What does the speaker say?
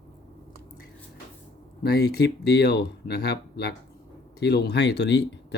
ในคลิปเดียวนะครับ หลัก ที่ลงให้ตัวนี้